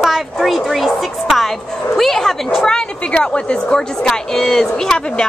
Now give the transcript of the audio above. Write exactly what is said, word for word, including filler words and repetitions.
Five three three six five. We have been trying to figure out what this gorgeous guy is. We have him down.